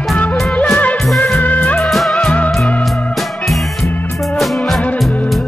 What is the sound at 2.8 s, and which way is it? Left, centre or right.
Music, centre.